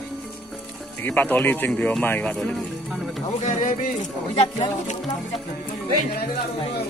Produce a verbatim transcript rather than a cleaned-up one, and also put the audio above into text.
Iki Pak Tolib sing di omah iki, Pak Tolib. Kamu kayak Bi.